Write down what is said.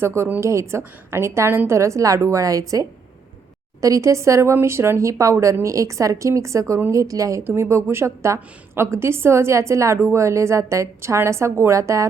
करून घ्यायचं आणि त्यानंतरच लाडू वळायचे. तर इथे सर्व मिश्रण ही पावडर मी एकसारखी मिक्स करून घेतली आहे. तुम्ही बघू शकता अगदी सहज याचे लाडू वळले जात आहेत. छान असा गोळा तयार.